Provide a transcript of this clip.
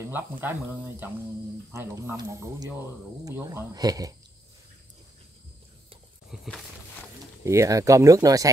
Lắp một cái mương trồng 2 lụng năm một đủ vốn rồi. Thì cơm nước no say.